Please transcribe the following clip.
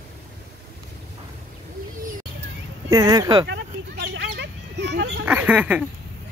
ये देखो।